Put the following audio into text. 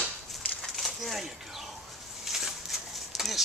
There you go. This.